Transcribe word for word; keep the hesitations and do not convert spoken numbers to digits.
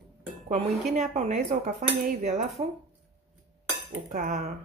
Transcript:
Kwa mwingine hapa unaweza ukafanya hivi alafu uka.